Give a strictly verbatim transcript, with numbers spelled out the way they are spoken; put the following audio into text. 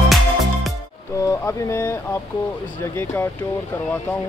तो अभी मैं आपको इस जगह का टूर करवाता हूँ।